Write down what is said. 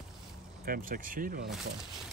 5-6 kilo i alla fall.